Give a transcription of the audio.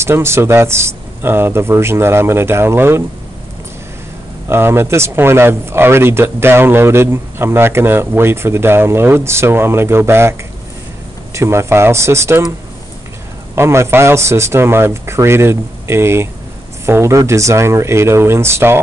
So that's the version that I'm going to download. At this point I've already downloaded. I'm not going to wait for the download, so I'm going to go back to my file system. On my file system I've created a folder, Designer 8.0 install.